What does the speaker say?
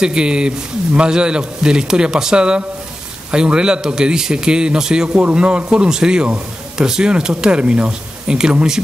Que más allá de la historia pasada, hay un relato que dice que no se dio quórum. No, el quórum se dio, pero se dio en estos términos, en que los municipios